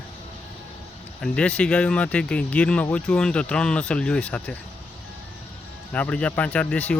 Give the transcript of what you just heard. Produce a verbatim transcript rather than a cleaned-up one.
અને દેશી ગાયોમાંથી કંઈ ગીરમાં પહોંચવું હોય ને તો ત્રણ નસલ જોઈ સાથે. ને આપણી જ્યાં પાંચ ચાર દેશી.